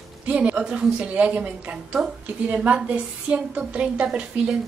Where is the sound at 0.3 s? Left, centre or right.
Centre.